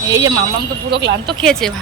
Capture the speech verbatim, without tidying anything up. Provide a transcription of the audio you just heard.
এই যে মাম্মাম তো পুরো ক্লান্ত, খেয়েছে।